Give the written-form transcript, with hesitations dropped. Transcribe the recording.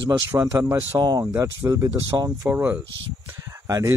My strength and my song. That will be the song for us. And He